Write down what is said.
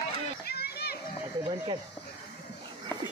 आता बंद कर.